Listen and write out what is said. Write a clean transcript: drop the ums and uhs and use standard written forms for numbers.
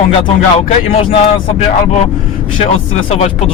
Tongałkę i można sobie albo się odstresować pod